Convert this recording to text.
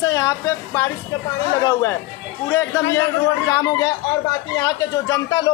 यहाँ पे बारिश का पानी लगा हुआ है, पूरे एकदम ये रोड जाम हो गया है। और बाकी यहाँ के जो जनता लोग।